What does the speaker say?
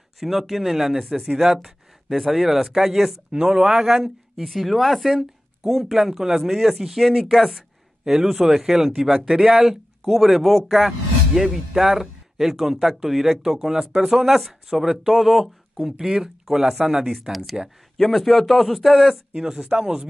Si no tienen la necesidad de salir a las calles, no lo hagan, y si lo hacen, cumplan con las medidas higiénicas, el uso de gel antibacterial, cubreboca y evitar el contacto directo con las personas, sobre todo cumplir con la sana distancia. Yo me despido de todos ustedes y nos estamos